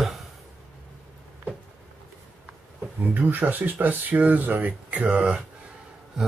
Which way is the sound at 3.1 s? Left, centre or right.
Right.